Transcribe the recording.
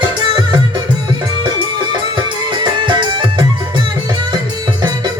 গান রে। কাড়িয়া নিলেন।